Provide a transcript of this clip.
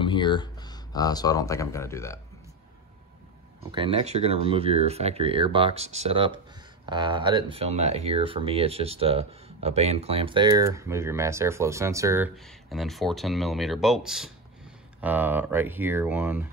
Here, so I don't think I'm gonna do that. Okay, next you're gonna remove your factory airbox setup. I didn't film that here. For me, it's just a band clamp there, move your mass airflow sensor, and then 4 10 millimeter bolts right here, 1,